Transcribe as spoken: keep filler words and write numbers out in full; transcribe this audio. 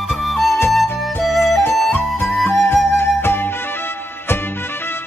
(no speech)